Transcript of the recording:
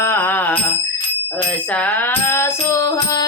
असा.